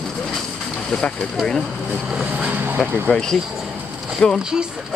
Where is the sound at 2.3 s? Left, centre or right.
Right.